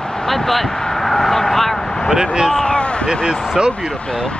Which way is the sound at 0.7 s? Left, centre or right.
Centre.